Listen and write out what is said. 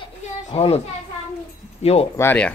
Hallod? Jó, várjál.